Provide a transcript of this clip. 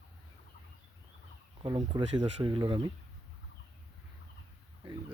কলম করেছি দর্শক এগুলোর আমি। এই।